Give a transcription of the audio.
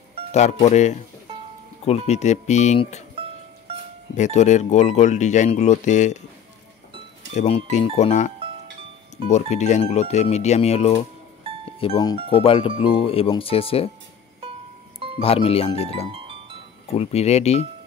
তারপরে কুলপিতে পিঙ্ক, ভেতরের গোল গোল ডিজাইনগুলোতে এবং তিন কোনা বরফি ডিজাইনগুলোতে মিডিয়াম ইয়েলো এবং কোবাল্ট ব্লু এবং শেষে ভার্মিলিয়ান দিয়ে দিলাম। কুলপি রেডি।